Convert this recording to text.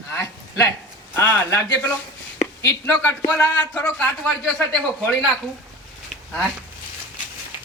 હા, લે, હા, લાગજે પેલો ઈટનો કટકો લા, થોડો કાટ વાળ્યો છે તે હું ખોલી નાખું. હા.